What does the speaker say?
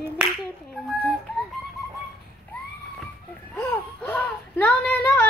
No, no, no.